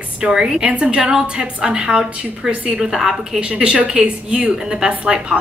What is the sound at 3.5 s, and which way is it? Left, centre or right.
A woman's voice, right.